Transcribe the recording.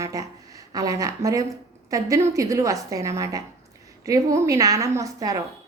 అలాగా మరి తద్దినం తిథులు వస్తాయన్నమాట. రేపు మీ నానమ్మ వస్తారు.